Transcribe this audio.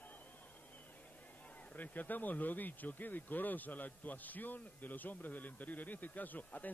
Rescatamos lo dicho, qué decorosa la actuación de los hombres del interior, en este caso.